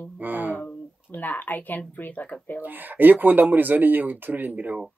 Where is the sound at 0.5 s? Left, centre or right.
Left.